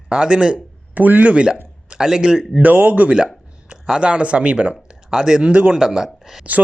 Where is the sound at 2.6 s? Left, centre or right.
Right.